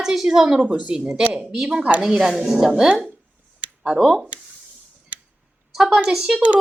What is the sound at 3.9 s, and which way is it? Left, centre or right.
Speech, centre.